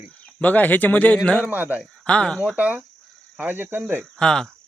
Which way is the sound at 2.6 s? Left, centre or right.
Centre.